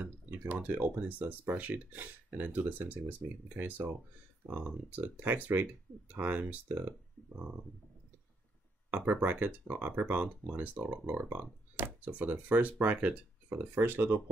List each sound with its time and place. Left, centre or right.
0.0 s speech: right
8.9 s speech: right
13.5 s speech: right